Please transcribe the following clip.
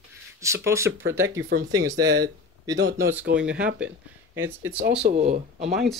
It's supposed to protect you from things that you don't know it's going to happen. And it's also a mindset.